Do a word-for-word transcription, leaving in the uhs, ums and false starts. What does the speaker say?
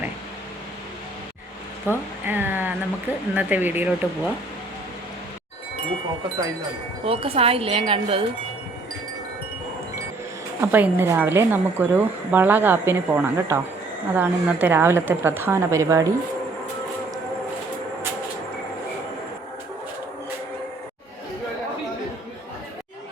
അപ്പോൾ നമുക്ക് ഇന്നത്തെ വീഡിയോയിലോട്ട് പോവാം. ഫോക്കസ് ആയില്ല, ഫോക്കസ് ആയില്ല, ഞാൻ കണ്ടത്. അപ്പോൾ ഇന്ന് രാവിലെ നമുക്കൊരു വളകാപ്പിന് പോകണം കേട്ടോ. അതാണ് ഇന്നത്തെ രാവിലത്തെ പ്രധാന പരിപാടി.